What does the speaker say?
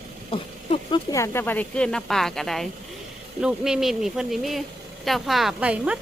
ย่านแต่บ่ได้คืนนะป้าก็ได้ ลูกนิมิตนี่เพิ่นสิมีเจ้าภาพไว้หมด